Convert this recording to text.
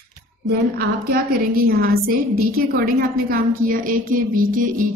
Then आप क्या करेंगे, यहाँ से डी के अकॉर्डिंग आपने काम किया, ए के, बी के, ई।